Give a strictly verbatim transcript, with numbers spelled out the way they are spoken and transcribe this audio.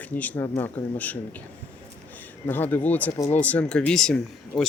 Технічно однакові машинки. Нагадую, вулиця Павла Усенка, вісім. Ось.